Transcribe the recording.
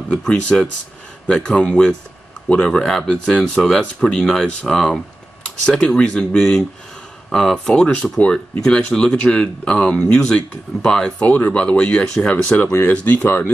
The presets that come with whatever app it's in, so that's pretty nice. Second reason being folder support. You can actually look at your music by folder, by the way you actually have it set up on your SD card. And